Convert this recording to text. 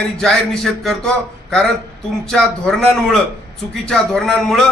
जाहीर निषेध करतो, कारण तुमच्या धोरणांमुळं, चुकीच्या धोरणांमुळं.